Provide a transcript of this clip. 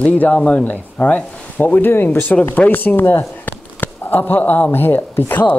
Lead arm only, all right? What we're doing, we're sort of bracing the upper arm here because